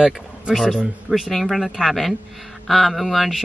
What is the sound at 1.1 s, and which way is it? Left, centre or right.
Speech, centre.